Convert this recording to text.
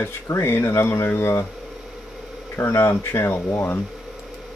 Screen, and I'm going to turn on channel 1.